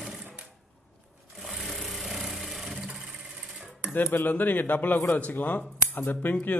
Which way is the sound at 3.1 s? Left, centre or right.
Centre.